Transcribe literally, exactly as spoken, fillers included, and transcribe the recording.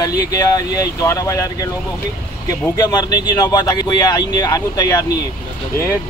गली के और ये इतवारा बाजार के लोगों की कि भूखे मरने की नौबत आ गई, कोई आने आने को तैयार नहीं है। एक।